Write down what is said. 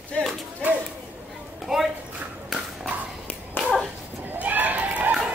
10, 10. Point.